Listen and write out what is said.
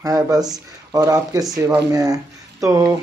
है बस, और आपके सेवा में है। तो।